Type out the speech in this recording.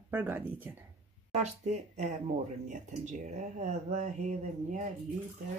Përgatitjen. Tashti e marrim një tenxhere dhe hedhim një litër.